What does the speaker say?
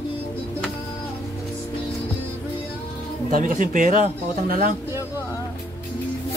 Ang dami kasing pera. Pautang na lang. Ayoko ah.